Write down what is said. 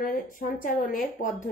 সঞ্চারণের পদ্ধতি।